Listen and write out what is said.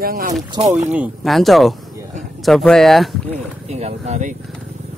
Yang nganco ini. Nganco. Ya. Coba ya. Ini tinggal tarik.